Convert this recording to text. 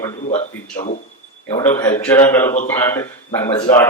వర్తించవు. ఏమంటే ఒక హెల్ప్ చేయడానికి వెళ్ళబోతున్నా అంటే నాకు మధ్యలో.